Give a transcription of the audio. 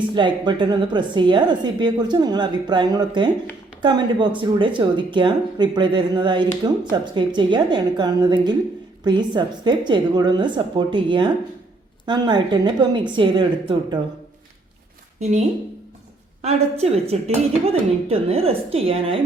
Like button ഒന്ന് press ചെയ്യുക. റെസിപ്പിയെക്കുറിച്ച് നിങ്ങളുടെ അഭിപ്രായങ്ങളൊക്കെ കമൻറ്റ് ബോക്സിലൂടെ ചോദിക്കുക, റിപ്ലൈ തരുന്നതായിരിക്കും. സബ്സ്ക്രൈബ് ചെയ്യാതെയാണ് കാണുന്നതെങ്കിൽ പ്ലീസ് സബ്സ്ക്രൈബ് ചെയ്തുകൂടെ ഒന്ന് സപ്പോർട്ട് ചെയ്യുക. നന്നായിട്ട് തന്നെ ഇപ്പോൾ മിക്സ് ചെയ്തെടുത്തു കേട്ടോ. ഇനി അടച്ച് വെച്ചിട്ട് 20 മിനിറ്റ് ഒന്ന് റെസ്റ്റ് ചെയ്യാനായി.